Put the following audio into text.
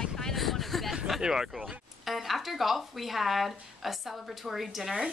You are cool. And after golf, we had a celebratory dinner.